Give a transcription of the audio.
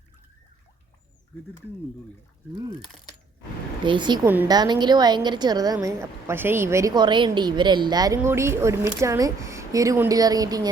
Guys, ഈ കുണ്ടാണെങ്കിൽ ഭയങ്കര ചെറുതാണ്. പക്ഷേ ഇവർ കുറേ ഉണ്ട്. ഇവരെല്ലാവരും കൂടി ഒരുമിച്ചാണ് ഈ ഒരു കുണ്ടിലിറങ്ങിയിട്ട് ഇങ്ങനെ.